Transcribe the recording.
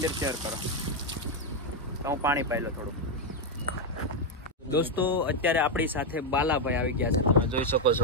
Share કરો. તો હું પાણી પાઈ લો થોડું. દોસ્તો, અત્યારે આપણી સાથે બાલાભાઈ આવી ગયા છે, તમે જોઈ શકો છો.